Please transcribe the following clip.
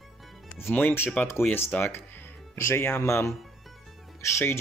W moim przypadku jest tak, że ja mam